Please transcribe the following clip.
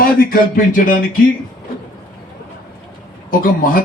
ఉపాధి కల్పించడానికి ఒక.